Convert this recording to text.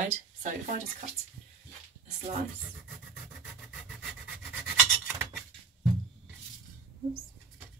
So if I just cut a slice, oops.